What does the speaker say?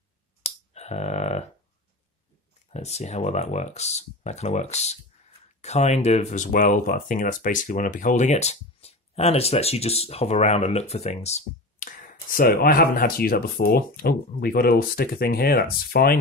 Let's see how well that works. That kind of works kind of as well, but I think that's basically when I'll be holding it. And it just lets you just hover around and look for things. So I haven't had to use that before. Oh, we got a little sticker thing here. That's fine.